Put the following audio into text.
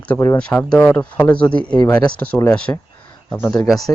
পরিমাণ সার দেওয়ার ফলে যদি এই ভাইরাসটা চলে আসে আপনাদের গাছে।